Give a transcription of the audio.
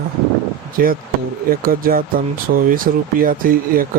જેતપુર 1320 રૂપિયાથી એક.